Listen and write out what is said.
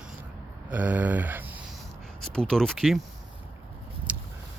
Z półtorówki.